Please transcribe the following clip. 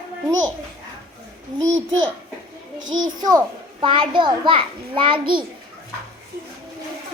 ને લીધે ચીસો પાડવા લાગી.